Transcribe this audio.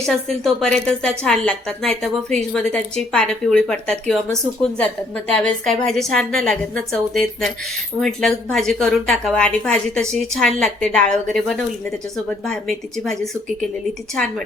असतील तोपर्यंतच त्या छान लागतात, नाही तर मग फ्रीजमध्ये त्यांची पानं पिवळी पडतात किंवा मग सुकून जातात. मग त्यावेळेस काय भाजी छान नाही लागत ना, चव देत नाही. म्हटलं भाजी करून टाकावं आणि भाजी तशी छान लागते. डाळ वगैरे बनवली ना त्याच्यासोबत मेथीची भाजी सुकी केलेली ती छान वाटते.